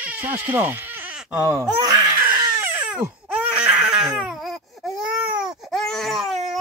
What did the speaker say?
چش کنم. آه.